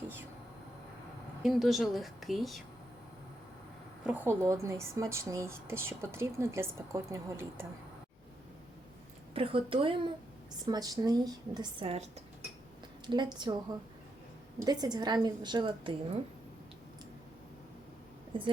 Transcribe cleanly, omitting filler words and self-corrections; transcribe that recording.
Він дуже легкий, прохолодний, смачний, те, що потрібно для спекотнього літа. Приготуємо смачний десерт. Для цього 10 грамів желатину.